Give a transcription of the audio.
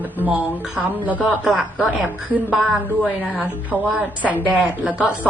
แบบหมองคล้ำแล้วก็กระก็แอบขึ้นบ้างด้วยนะคะ เพราะว่าแสงแดดแล้วก็